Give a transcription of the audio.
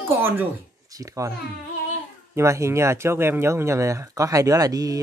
Con rồi. 9 con. Nhưng mà hình như là trước em nhớ không nhầm là có hai đứa là đi.